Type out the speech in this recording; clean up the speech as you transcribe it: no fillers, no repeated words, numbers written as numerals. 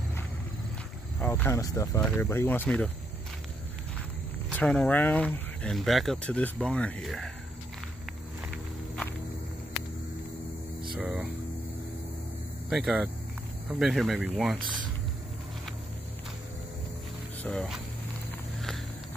All kind of stuff out here, but he wants me to turn around and back up to this barn here. So I think I've been here maybe once. So.